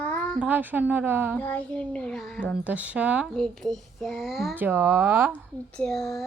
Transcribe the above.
ঢ শূন্য র। ঢ শূন্য র। দন্তস্ব। দন্তস্ব। জ। জ।